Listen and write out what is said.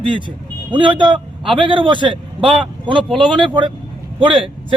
দিয়েছে। উনি হয়তো আবেগের বসে বা কোনো প্রলোভনের পড়ে।